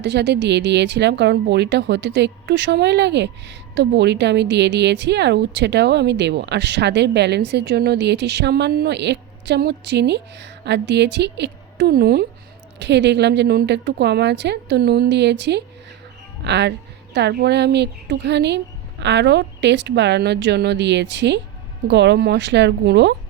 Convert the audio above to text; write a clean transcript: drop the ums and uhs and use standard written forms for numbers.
সাথে দিয়ে দিয়েছিলাম, কারণ বড়িটা হতে তো একটু সময় লাগে, তো বড়িটা আমি দিয়ে দিয়েছি। আর উচ্ছেটাও আমি দেবো। আর স্বাদের ব্যালেন্সের জন্য দিয়েছি সামান্য 1 চামচ চিনি, আর দিয়েছি একটু নুন। খেয়ে দেখলাম যে নুনটা একটু কম আছে, তো নুন দিয়েছি। আর তারপরে আমি একটুখানি আরও টেস্ট বাড়ানোর জন্য দিয়েছি গরম মশলার গুঁড়ো।